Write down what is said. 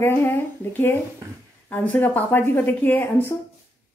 गए हैं। देखिए अंशु का पापा जी को देखिए, अंशु।